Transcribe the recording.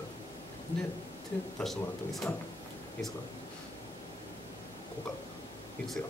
で、手出してもらってもいいですか？いいですか？こうか。いくつよ。